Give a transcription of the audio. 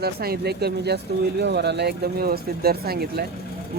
सांगितलंय, कमी जास्त होईल व्यवहाराला, एकदम व्यवस्थित दर सांगितलाय.